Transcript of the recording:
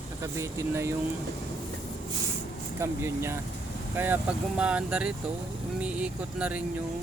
Nakabitin na yung kambyo niya. Kaya pag umaandar ito, umiikot na rin yung